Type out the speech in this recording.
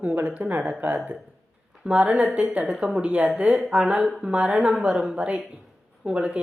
உங்களுக்கு நடக்காது. மரணத்தை தடுக்க முடியாது. ஆனால் மரணம் வரும் வரை உங்களுக்கு.